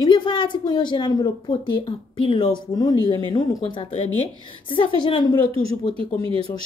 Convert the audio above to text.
Ebyen fanatik mwen yo, Jena Numero pote anpil love pou nou, li renmen nou, nou konn sa trè byen. Se sa fè Jena Numero toujou pote konbinezon.